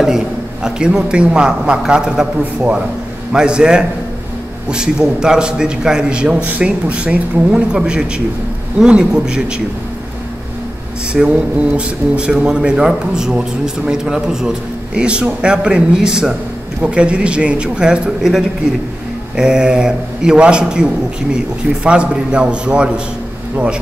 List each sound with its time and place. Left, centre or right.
0.7 s a man's voice: centre
11.2 s a man's voice: centre